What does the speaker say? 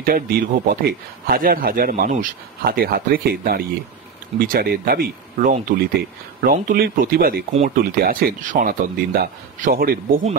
দীর্ঘ পথে হাজার হাজার মানুষ হাতে হাত রেখে দাঁড়িয়ে। বিচারের দাবি রংতুলিতে। রংতুলির প্রতিবাদে কুমোরটুলিতে আছেন সনাতন দিন্দা। শহরের বহু